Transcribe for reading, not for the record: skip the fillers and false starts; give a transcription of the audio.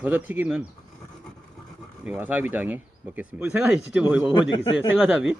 버섯 튀김은 이 와사비장에 먹겠습니다. 생와사비 직접 먹어본 적 있어요? 생와사비?